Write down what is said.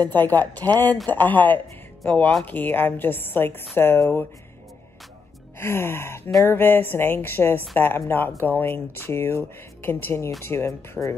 Since I got 10th at Milwaukee, I'm just like so nervous and anxious that I'm not going to continue to improve.